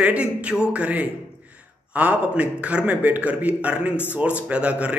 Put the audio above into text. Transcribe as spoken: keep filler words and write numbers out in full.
Trading क्यों करें? आप अपने घर में बैठकर भी अर्निंग सोर्स पैदा कर रहे।